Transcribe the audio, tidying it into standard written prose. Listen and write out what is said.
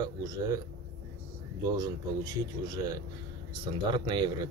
Уже должен получить уже стандартные.